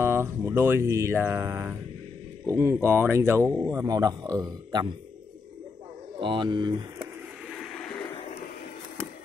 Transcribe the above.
Một đôi thì là cũng có đánh dấu màu đỏ ở cằm. Còn.